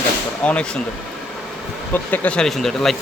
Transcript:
কাজ করা, অনেক সুন্দর, প্রত্যেকটা শাড়ি সুন্দর। এটা লাইট।